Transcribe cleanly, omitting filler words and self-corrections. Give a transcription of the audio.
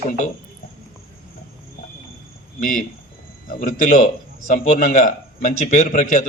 మీ వృత్తిలో సంపూర్ణంగా మంచి పేరు ప్రఖ్యాతులు.